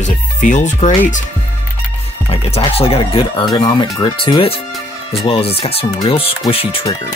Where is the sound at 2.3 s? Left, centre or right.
Left.